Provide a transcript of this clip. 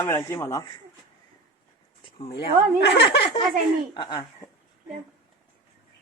ไม่ลองจิ้มหรอ ไม่แล้ว โอ้มี อาใส่นี่ อ่ะ